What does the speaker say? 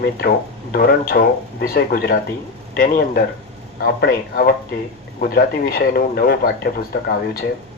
મિત્રો, ધોરણ 6, વિષય ગુજરાતી, તેની અંદર આપણે આ વખતે ગુજરાતી વિષયનું નવું પાઠ્યપુસ્તક આવ્યું છે.